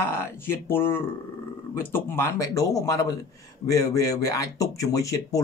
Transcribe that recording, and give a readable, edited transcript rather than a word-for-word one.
ជាតិពុលវាទប់បានបេះដូងបានវាអាចទប់ជាមួយជាតិពុល។